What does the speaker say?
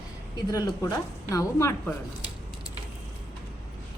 ಇದರಲ್ಲೂ ಕೂಡ ನಾವು ಮಾಡ್ಕೊಳ್ಳೋಣ.